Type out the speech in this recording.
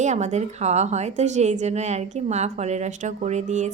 আমাদের খাওয়া হয়, তো সেই জন্যই আর কি মা ফলের রসটা করে দিয়েছে।